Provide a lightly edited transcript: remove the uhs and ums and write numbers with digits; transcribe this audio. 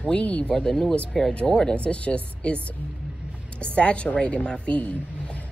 Weave or the newest pair of Jordans. It's saturating my feed.